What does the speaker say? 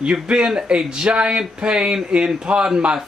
You've been a giant pain in, pardon my